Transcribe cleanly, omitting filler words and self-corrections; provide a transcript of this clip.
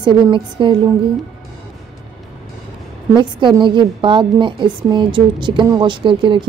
इसे भी मिक्स कर लूँगी। मिक्स करने के बाद मैं इसमें जो चिकन वॉश करके रखी।